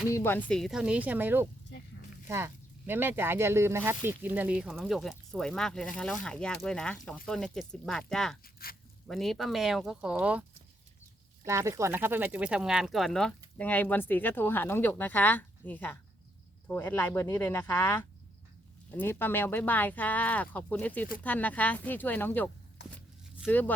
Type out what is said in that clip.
มีบอนสีเท่านี้ใช่ไหมลูก ใช่ค่ะ ค่ะแม่แม่จ๋าอย่าลืมนะคะ ปีกกินนารีของน้องหยกเนี่ยสวยมากเลยนะคะแล้วหายากด้วยนะสองต้นเนี่ย70 บาทจ้า วันนี้ป้าแมวก็ขอ ลาไปก่อนนะคะป้าแมวจะไปทำงานก่อนเนาะยังไงบอนสีก็โทรหาน้องหยกนะคะ นี่ค่ะ โทร add ไลน์เบอร์นี้เลยนะคะ วันนี้ป้าแมวบ๊ายบายค่ะ ขอบคุณ FC ทุกท่านนะคะ ที่ช่วยน้องหยก ซื้อบอน